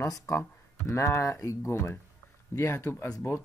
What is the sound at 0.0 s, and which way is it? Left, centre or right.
Speech, left.